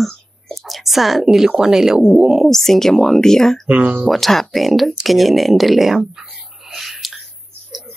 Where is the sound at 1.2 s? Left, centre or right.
Centre.